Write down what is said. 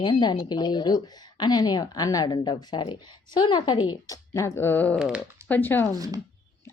దానికి లేదు అని అన్నాడంట ఒకసారి. సో నాకు కొంచెం.